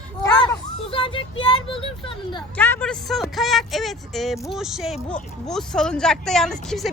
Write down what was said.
Gel bak. Uzanacak bir yer buldum sonunda. Gel burası kayak. Evet, bu şey bu salıncakta yalnız kimse.